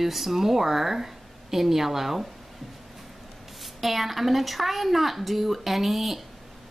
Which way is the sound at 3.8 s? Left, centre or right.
Centre.